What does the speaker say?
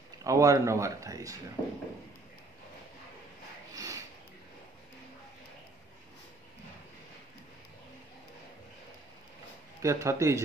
અવારનવાર થાય છે. કે થતી જ.